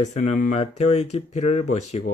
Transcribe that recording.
예수는 마태의 깊이를 보시고.